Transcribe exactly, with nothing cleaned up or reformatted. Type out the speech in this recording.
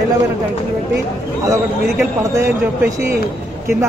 I love అని title పెట్టి అదొకటి మీదికెళ్ళి పడతాయని చెప్పేసి కింద.